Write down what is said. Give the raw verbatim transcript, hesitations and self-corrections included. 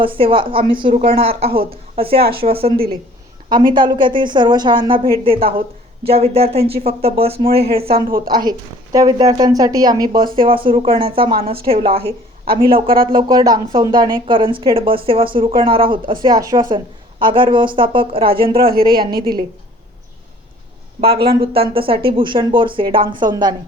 बससेवा आम्ही सुरू करणार आहोत, असे आश्वासन दिले. आम्ही तालुक्यातील सर्व शाळांना भेट देत आहोत. ज्या विद्यार्थ्यांची फक्त बसमुळे हेळसांड होत आहे, त्या विद्यार्थ्यांसाठी आम्ही बससेवा सुरू करण्याचा मानस ठेवला आहे. आम्ही लवकरात लवकर डांगसौंदाणे करंजखेड बससेवा सुरू करणार आहोत, असे आश्वासन आगार व्यवस्थापक राजेंद्र अहिरे यांनी दिले. बागलाण वृत्तांतसाठी भूषण बोरसे, डांगसौंदाणे.